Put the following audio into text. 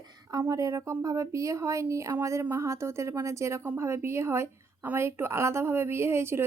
আমার এরকমভাবে বিয়ে হয়নি, আমাদের মাহাতোদের মানে যেরকমভাবে বিয়ে হয়, আমার একটু আলাদাভাবে বিয়ে হয়েছিল।